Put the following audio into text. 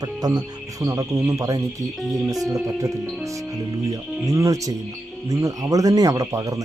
പെട്ടെന്ന് നടക്കുന്നൊന്നും പറയാൻ എനിക്ക് ഈ ഒരു മെസ്സേജിലൂടെ പറ്റത്തില്ല. ഹല്ലേലൂയ. നിങ്ങൾ ചെയ്യുന്ന, നിങ്ങൾ അവൾ തന്നെ അവിടെ പകർന്ന്.